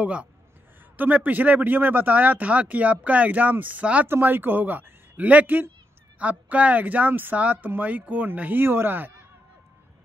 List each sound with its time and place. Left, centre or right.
0.0 s speech: right
4.1 s a man's voice: right